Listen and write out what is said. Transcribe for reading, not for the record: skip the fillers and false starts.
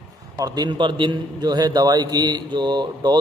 और दिन पर दिन जो है दवाई की जो डोज।